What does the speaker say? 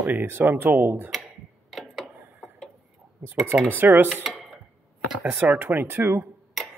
So I'm told. That's what's on the Cirrus SR22.